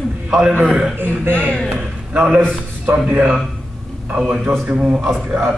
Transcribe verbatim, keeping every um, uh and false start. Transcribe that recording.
Hallelujah. Amen. Now let's stop there. I was just even asking.